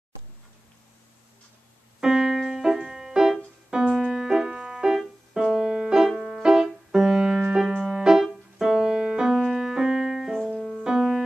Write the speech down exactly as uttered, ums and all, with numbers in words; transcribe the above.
(no speech)